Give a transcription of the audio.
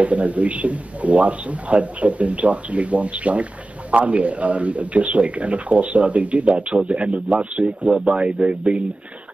Organization, UASU, had threatened to actually go on strike earlier this week. And of course, they did that towards the end of last week, whereby they've been